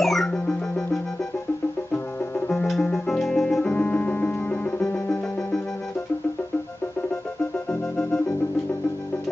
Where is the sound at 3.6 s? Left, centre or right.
Left.